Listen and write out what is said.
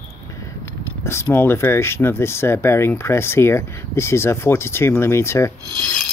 A smaller version of this bearing press here. This is a 42mm.